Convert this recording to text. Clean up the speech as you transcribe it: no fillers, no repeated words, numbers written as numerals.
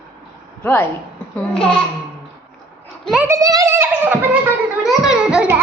જો આવી.